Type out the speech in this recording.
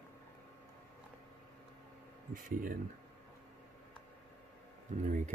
Your feet in. And there we go.